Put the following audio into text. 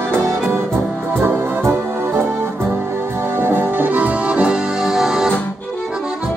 (no speech)